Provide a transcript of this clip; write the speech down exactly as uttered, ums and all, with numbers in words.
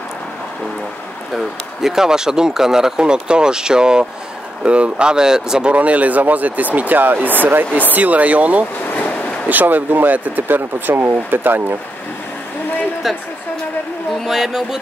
Е, Яка ваша думка на рахунок того, що е, АВЕ заборонили завозити сміття із, рай- із сіл району? І що ви думаєте тепер по цьому питанню? Так, думаємо, аби.